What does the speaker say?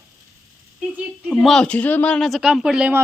तिची एकटी. मावशीचं मरणाचं काम पडलंय.